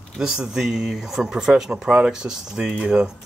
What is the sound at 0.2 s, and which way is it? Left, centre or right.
Speech, centre.